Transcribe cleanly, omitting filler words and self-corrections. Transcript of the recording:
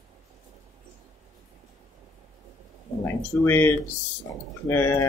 Align to it, clear.